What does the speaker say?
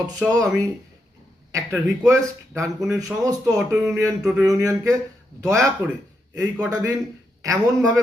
সহ আমি একটা রিকোয়েস্ট ডানকুনির সমস্ত অটো ইউনিয়ন, টোটো ইউনিয়নকে দয়া করে এই কটা দিন এমনভাবে।